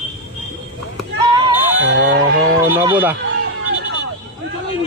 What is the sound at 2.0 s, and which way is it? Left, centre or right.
Speech, right.